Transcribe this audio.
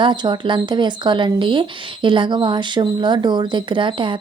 ఆ చోట్లంతా వేసుకోవాలండి. ఇలాగ వాష్రూమ్లో డోర్ దగ్గర ట్యాప్.